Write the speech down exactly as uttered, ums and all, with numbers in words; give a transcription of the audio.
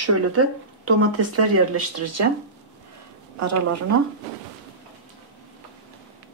Şöyle de domatesler yerleştireceğim aralarına.